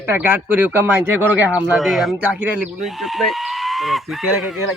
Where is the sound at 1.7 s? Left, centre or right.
Centre.